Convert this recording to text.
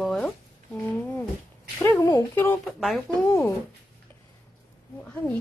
먹어요? 그래, 그러면 5kg 말고 한